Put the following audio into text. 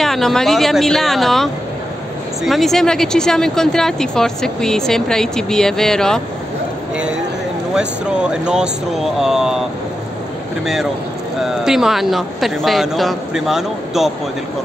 Ma vivi a Milano? Sì. Ma mi sembra che ci siamo incontrati forse qui, sempre a ITB, è vero? È il nostro primo anno, perfetto. Primo anno dopo del